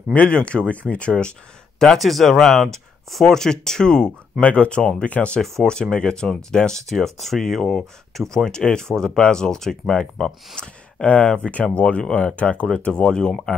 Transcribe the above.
Million cubic meters. That is around 42 megaton. We can say 40 megaton, density of 3 or 2.8 for the basaltic magma. We can calculate the volume.